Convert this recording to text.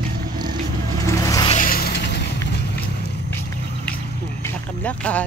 Lakad-lakad.